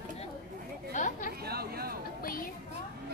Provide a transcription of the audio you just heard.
Ớt á. Ớt bi á.